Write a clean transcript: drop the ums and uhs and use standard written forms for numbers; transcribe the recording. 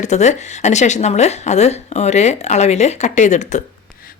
എടുത്തത്. അതിനുശേഷം നമ്മൾ അത് ഒരേ അളവിൽ കട്ട് ചെയ്തെടുത്ത്.